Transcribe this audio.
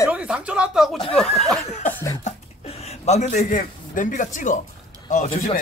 여기 상처 났다고 지금. 막는데 이게 냄비가 찍어. 조심해.